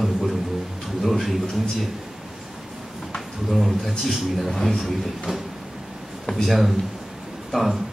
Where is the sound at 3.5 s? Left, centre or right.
Centre.